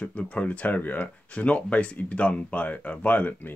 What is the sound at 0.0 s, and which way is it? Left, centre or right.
Speech, left.